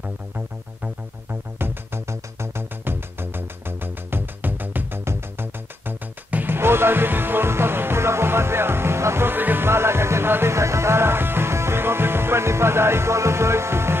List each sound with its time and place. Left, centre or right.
1.6 s music: right